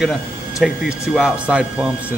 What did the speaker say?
Gonna take these two outside pumps.